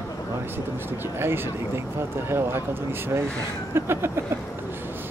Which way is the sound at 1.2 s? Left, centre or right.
Right.